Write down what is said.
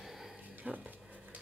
Hop.